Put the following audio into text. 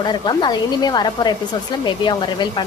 இருக்கலாம். அது இனிமே வரப்போற எபிசோட்ஸ்ல மேபி அவங்க ரிவீல்.